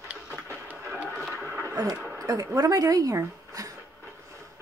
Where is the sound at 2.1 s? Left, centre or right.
Right.